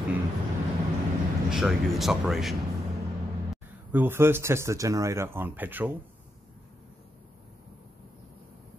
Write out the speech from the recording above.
And show you its operation. We will first test the generator on petrol.